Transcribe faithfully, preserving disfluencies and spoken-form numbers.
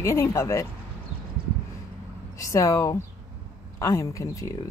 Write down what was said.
Beginning of it. So I am confused.